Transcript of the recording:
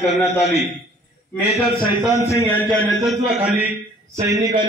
करण्यात आली. मेजर सैतान सिंग यांच्या नेतृत्वाखाली सैनिकांनी.